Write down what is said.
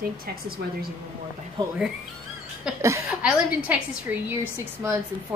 Think Texas weather's even more bipolar. I lived in Texas for a year, 6 months, and 4